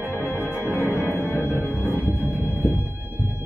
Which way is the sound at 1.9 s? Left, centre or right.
Right.